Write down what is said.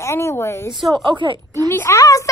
Anyways, so, okay, you need.